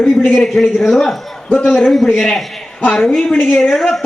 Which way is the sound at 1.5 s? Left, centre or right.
Left.